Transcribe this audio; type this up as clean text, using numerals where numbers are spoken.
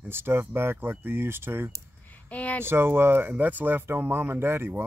and stuff back like they used to. And so, and that's left on Mom and Daddy.